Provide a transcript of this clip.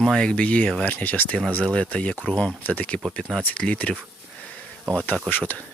Якби є, верхня частина залита є кругом, це таки по 15 літрів. О, також от.